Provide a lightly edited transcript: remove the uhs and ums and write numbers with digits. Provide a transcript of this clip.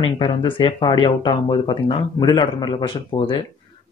Opening பேர் வந்து சேஃபாக ஆடி அவுட் ஆகும்போது பார்த்தீங்கன்னா மிடில் ஆர்டர் மேலே ப்ரெஷர் போகுது.